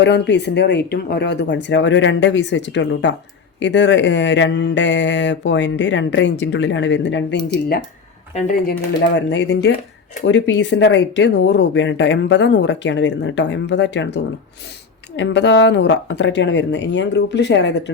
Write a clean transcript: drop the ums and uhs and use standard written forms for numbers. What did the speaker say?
ഓരോ പീസിന്റെ റേറ്റും ഓരോ ഇത് കാണിച്ചു. ഓരോ രണ്ട് പീസ് വെച്ചിട്ടുള്ളൂ കേട്ടോ. ഇത് 2.2.5 ഇഞ്ചിന്റെ ഉള്ളിലാണ് വരുന്നത്. 2 ഇഞ്ചില്ല, 2.5 ഇഞ്ചിന്റെ ഉള്ളിലാണ് വരുന്നത്. ഇതിന്റെ ഒരു പീസിന്റെ റേറ്റ് 100 രൂപയാണ് കേട്ടോ. 80-ഓ 100-ഒക്കെയാണ് വരുന്നത് കേട്ടോ. 80-ഒക്കെയാണ് തോന്നുന്നു, 80-ഓ 100-ഓ അത്രയൊക്കെയാണ് വരുന്നത്. ഇനി ഞാൻ ഗ്രൂപ്പിൽ ഷെയർ ചെയ്തിട്ടുണ്ട്.